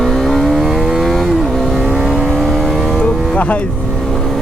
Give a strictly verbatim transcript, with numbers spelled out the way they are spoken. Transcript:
তো গাইস।